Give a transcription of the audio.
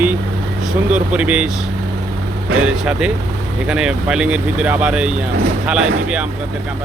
সুন্দর পরিবেশ এর সাথে এখানে পাইলিংয়ের ভিতরে আবার এই থালায় দিবে আপনাদেরকে আমরা।